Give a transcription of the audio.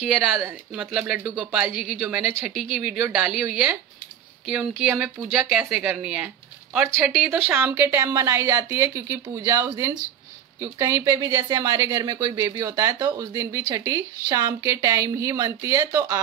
ये मतलब लड्डू गोपाल जी की जो मैंने छठी की वीडियो डाली हुई है कि उनकी हमें पूजा कैसे करनी है। और छठी तो शाम के टाइम मनाई जाती है, क्योंकि पूजा उस दिन, क्यों कहीं पे भी जैसे हमारे घर में कोई बेबी होता है तो उस दिन भी छठी शाम के टाइम ही मनती है। तो।